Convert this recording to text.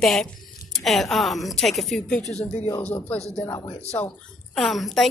That and take a few pictures and videos of places that I went. So thank.